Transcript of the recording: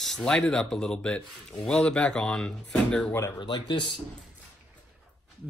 Slide it up a little bit, weld it back on, fender, whatever. Like this.